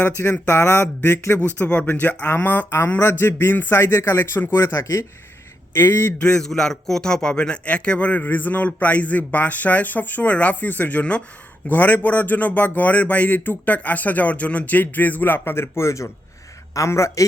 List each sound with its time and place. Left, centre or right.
0.2 s speech: left
1.5 s a man's voice: left
4.5 s speech: left
6.1 s a man's voice: centre; by 17.2 s left